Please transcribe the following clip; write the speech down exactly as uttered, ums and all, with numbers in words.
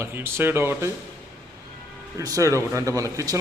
ఇటు సైడ్ ఒకటి, ఇటు సైడ్ ఒకటి, అంటే మన కిచెన్.